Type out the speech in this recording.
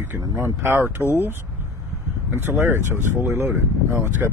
You can run power tools. And it's a Lariat, so it's fully loaded. Oh, it's got